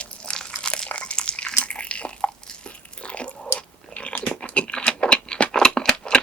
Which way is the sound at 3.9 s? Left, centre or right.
Left.